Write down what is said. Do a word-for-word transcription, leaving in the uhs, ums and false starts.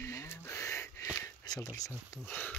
Shelter satu.